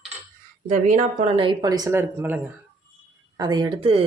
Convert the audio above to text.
இந்த வீணாக போன நெயில் பாலிஷெல்லாம் இருக்குமில்லங்க, அதை எடுத்து.